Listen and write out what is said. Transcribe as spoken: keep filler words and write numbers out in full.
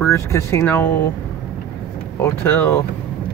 Casino Hotel.